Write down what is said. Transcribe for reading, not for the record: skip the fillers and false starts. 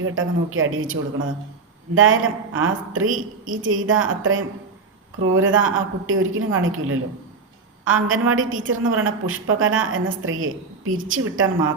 കെട്ടൊക്കെ നോക്കി അടി വെച്ച് കൊടുക്കണത്. എന്തായാലും ആ സ്ത്രീ ഈ ചെയ്ത അത്രയും ക്രൂരത ആ കുട്ടി ഒരിക്കലും കാണിക്കില്ലല്ലോ. ആ അംഗൻവാടി ടീച്ചർ എന്ന് പറയുന്ന പുഷ്പകല എന്ന സ്ത്രീയെ പിരിച്ചു വിട്ടാൽ മാത്രം.